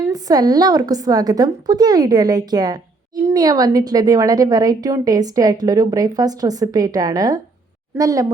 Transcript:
Friends, എല്ലാവർക്കും സ്വാഗതം പുതിയ വീഡിയോയിലേക്ക്. ഇന്ന് ഞാൻ വന്നിട്ടുള്ളത് വളരെ വെറൈറ്റിയും ടേസ്റ്റി ആയിട്ടുള്ളൊരു ബ്രേക്ക്ഫാസ്റ്റ് റെസിപ്പി ആയിട്ടാണ്. നല്ല